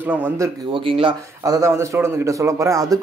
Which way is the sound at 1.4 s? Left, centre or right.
Right.